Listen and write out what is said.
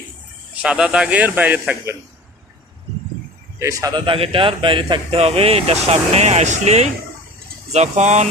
সাদা দাগের বাইরে থাকবেন, এই সাদা দাগেটার বাইরে থাকতে হবে। এটা সামনে আসলেই যখন